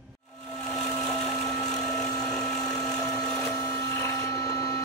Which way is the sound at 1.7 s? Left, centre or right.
Centre.